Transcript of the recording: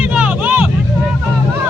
బాబు.